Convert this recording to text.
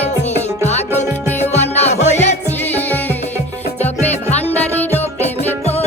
পাগল দিওয়ানা হয়েছি, জপে ভান্ডারির প্রেমে।